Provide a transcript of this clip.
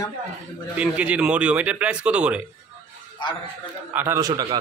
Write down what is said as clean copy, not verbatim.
3 কেজির মরিয়ম, এটার প্রাইস কত করে? 1800 টাকা।